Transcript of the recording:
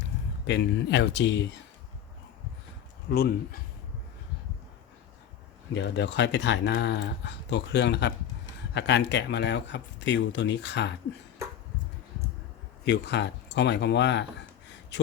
เป็น LG รุ่น เดี๋ยวค่อยไปถ่ายหน้าตัวเครื่องนะครับ อาการแกะมาแล้วครับฟิวส์ตัวนี้ขาด ฟิวส์ขาดก็หมายความว่า